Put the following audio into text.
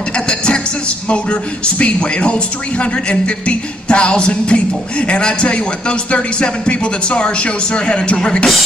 At the Texas Motor Speedway. It holds 350,000 people. And I tell you what, those 37 people that saw our show, sir, had a terrific.